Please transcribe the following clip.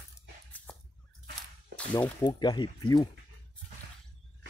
Dá um pouco de arrepio.